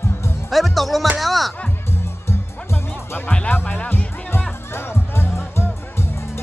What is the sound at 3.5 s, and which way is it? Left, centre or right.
Music, left.